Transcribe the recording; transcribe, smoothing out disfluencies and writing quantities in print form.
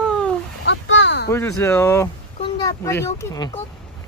아빠. 보여주세요. 근데 아빠 여기 꽃.